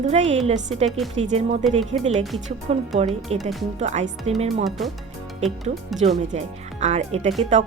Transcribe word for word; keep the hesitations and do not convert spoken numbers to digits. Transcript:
বন্ধুরা, এই লস্যিটাকে ফ্রিজের মধ্যে রেখে দিলে কিছুক্ষণ পরে এটা কিন্তু আইসক্রিমের মতো একটু জমে যায়, আর এটাকে তখন।